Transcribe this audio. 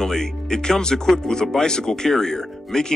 It comes equipped with a bicycle carrier, making